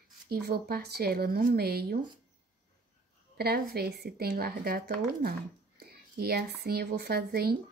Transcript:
E vou partir ela no meio pra ver se tem largata ou não. E assim eu vou fazer em